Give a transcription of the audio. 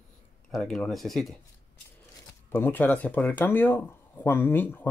Para quien lo necesite. Pues muchas gracias por el cambio, Juan.